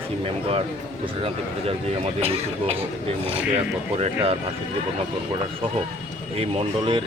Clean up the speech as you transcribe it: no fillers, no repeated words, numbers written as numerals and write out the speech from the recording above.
Member Tusharkanti Bhattacharya, আমাদের মিতুল দে মহোদয়া corporator, Bhaswati Varma corporator সহ এই মণ্ডলের।